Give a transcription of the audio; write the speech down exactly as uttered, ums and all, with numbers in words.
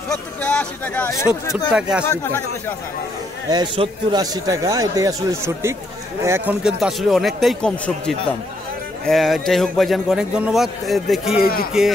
সত্তর টাকা আশি টাকা, সত্তর আশি টাকা, এটাই আসলে সঠিক। এখন কিন্তু আসলে অনেকটাই কম সবজির দাম। যাই হোক ভাইজানকে অনেক ধন্যবাদ। দেখি এইদিকে।